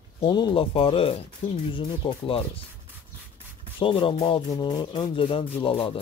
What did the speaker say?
Onunla farı tüm yüzünü koklarız. Sonra macunu önceden cilaladın.